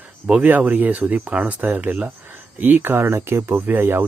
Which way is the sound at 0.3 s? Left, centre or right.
Centre.